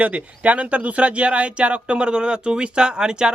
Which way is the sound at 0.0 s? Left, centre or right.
Right.